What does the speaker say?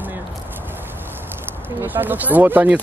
Вот они.